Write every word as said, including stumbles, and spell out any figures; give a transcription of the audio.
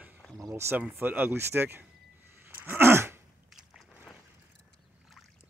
On my little seven foot ugly stick.